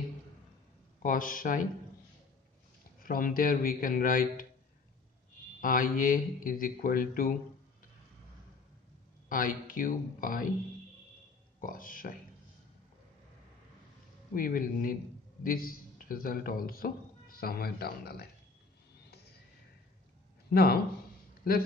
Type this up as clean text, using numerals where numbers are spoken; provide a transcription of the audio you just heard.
Cos psi. From there we can write IA is equal to IQ by cos psi. We will need this result also somewhere down the line. Now let's